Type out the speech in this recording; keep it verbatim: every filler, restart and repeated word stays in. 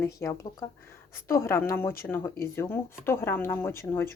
Яблука, сто грам намоченого ізюму, сто грам намоченого.